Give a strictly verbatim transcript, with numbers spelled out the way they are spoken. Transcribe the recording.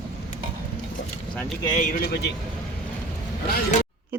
ಸಂಜೆಗೆ ಈರುಳ್ಳಿ ಬಜ್ಜಿ.